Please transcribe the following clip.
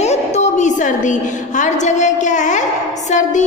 तो भी सर्दी, हर जगह क्या है? सर्दी।